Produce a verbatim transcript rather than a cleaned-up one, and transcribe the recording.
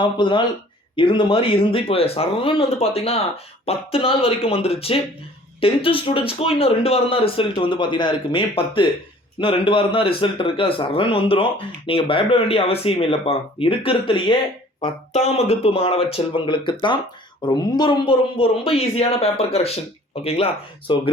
நாற்பது நாள் இருந்த மாதிரி இருந்து இப்போ சர்றன்னு வந்து பார்த்தீங்கன்னா பத்து நாள் வரைக்கும் வந்துருச்சு. டென்த்து ஸ்டூடெண்ட்ஸ்க்கும் இன்னும் ரெண்டு வாரம் தான் ரிசல்ட் வந்து பார்த்தீங்கன்னா இருக்கு. மே பத்து, இன்னும் ரெண்டு வாரம் தான் ரிசல்ட் இருக்கு. அது சர்றன்னு வந்துடும். நீங்கள் பயப்பட வேண்டிய அவசியம் இல்லைப்பா. இருக்கிறதுலையே பத்தாம் வகுப்பு மாணவ செல்வங்களுக்கு தான் ரொம்ப ரொம்ப ரொம்ப ரொம்ப ஈஸியான பேப்பர் கரெக்ஷன், ஓகேங்களா? ஸோ.